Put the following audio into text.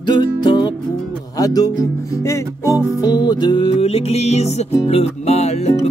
De thym pour ados, et au fond de l'église, le mal.